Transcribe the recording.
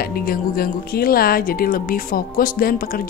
Diganggu-ganggu Kila, jadi lebih fokus dan pekerjaan.